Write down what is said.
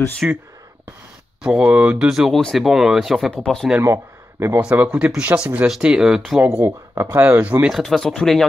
Dessus. Pour 2 euros, c'est bon si on fait proportionnellement. Mais bon, ça va coûter plus cher si vous achetez tout en gros. Après, je vous mettrai de toute façon tous les liens.